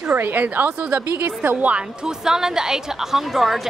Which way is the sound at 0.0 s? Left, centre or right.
Right.